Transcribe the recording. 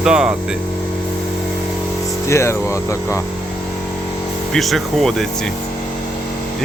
Да ти. Стерва така. Пішоходиці.